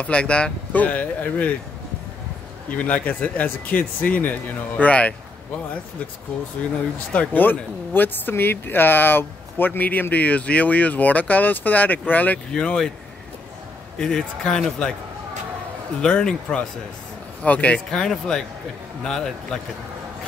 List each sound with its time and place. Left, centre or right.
0.0 s speech: centre
2.8 s speech: left
7.1 s speech: left
12.5 s a man's voice: centre
13.9 s a man's voice: centre
16.0 s a man's voice: centre
17.9 s a man's voice: centre